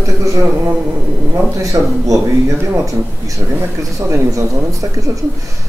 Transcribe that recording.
Dlatego, że mam ten świat w głowie i ja wiem, o czym piszę, wiem, jakie zasady nim rządzą, więc takie rzeczy.